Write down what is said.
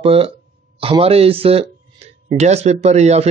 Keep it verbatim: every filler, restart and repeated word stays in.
हमारे इस gas paper या फिर।